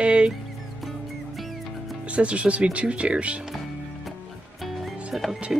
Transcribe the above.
It says there's supposed to be two chairs. Set of two.